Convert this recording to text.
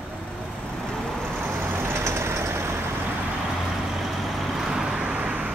(no speech)